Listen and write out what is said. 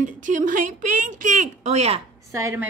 To my painting. Oh yeah, side of my